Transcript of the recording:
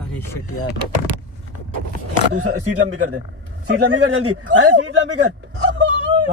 अरे शिट यार, दूसरा सीट लंबी कर दे, सीट लंबी कर जल्दी। अरे सीट लंबी कर।